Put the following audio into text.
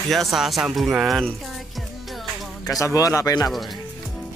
Biasa sambungan. Gak sambungan apa enak, boy.